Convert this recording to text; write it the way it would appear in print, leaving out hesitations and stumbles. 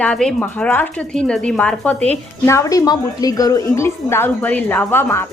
આવે મહારાષ્ટ્રથી નદી મારફતે નાવડીમાં બુટલેગરો ઇંગ્લિશ દારૂ ભરી લાવવામાં આવે.